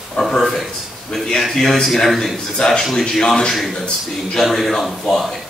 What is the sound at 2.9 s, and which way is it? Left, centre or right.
Speech, centre.